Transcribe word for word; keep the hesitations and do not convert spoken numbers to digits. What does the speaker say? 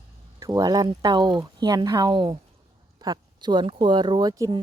ถั่วลันเตาเฮียนเฮา ผักสวนครัวรั้วกิน